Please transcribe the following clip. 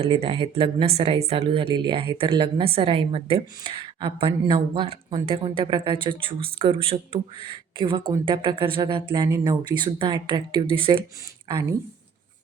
झालेले आहेत, लग्नसराई चालू झालेली आहे. तर लग्नसराईमध्ये आपण नऊवार कोणत्या कोणत्या प्रकारच्या चूज करू शकतो किंवा कोणत्या प्रकारच्या घातल्याने नवरीसुद्धा अट्रॅक्टिव्ह दिसेल आणि.